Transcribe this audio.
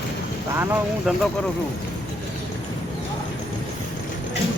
આનો હું ધંધો કરું છું.